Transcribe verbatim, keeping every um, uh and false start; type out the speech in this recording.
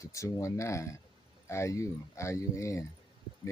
To two one nine I U I U N.